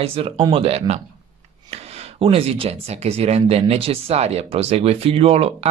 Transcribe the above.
Pfizer o Moderna. Un'esigenza che si rende necessaria, prosegue Figliuolo,